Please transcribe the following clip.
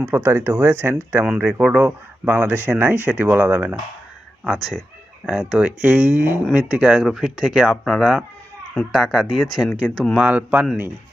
প্রতারিত হয়েছেন তেমন রেকর্ডও বাংলাদেশে নাই, সেটি বলা যাবে না, আছে। তো এই মৃত্তিকা অ্যাগ্রোফিড থেকে আপনারা টাকা দিয়েছেন কিন্তু মাল পাননি।